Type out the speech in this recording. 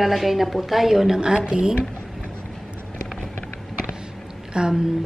Lalagay na po tayo ng ating